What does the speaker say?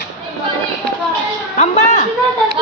Amba!